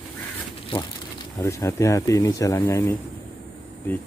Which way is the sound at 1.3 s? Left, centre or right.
Centre.